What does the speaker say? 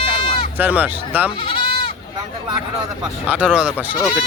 4 মাস। দাম? দাম থাকলো 18,500। 18,500। ওকে।